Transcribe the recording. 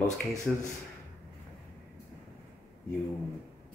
Most cases, you